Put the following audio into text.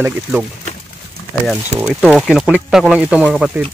Nag-itlog. Ayan, so ito, kinukolekta ko lang ito mga kapatid.